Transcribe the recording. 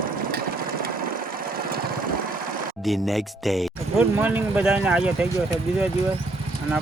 The next day. Good morning બધાને. આજે થઈ ગયો છે બીજો દિવસ અને.